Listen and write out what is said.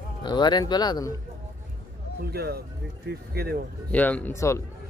Variant bo'ladimi? Pulga pifga deyapti. Yo, misol.